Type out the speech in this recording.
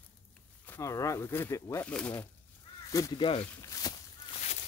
Alright, we got a bit wet, but we're good to go.